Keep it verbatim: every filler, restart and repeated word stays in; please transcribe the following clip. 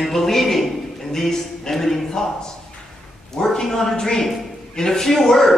Believing in these limiting thoughts. Working on a dream. In a few words,